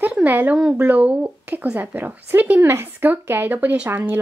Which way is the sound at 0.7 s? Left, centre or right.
Right.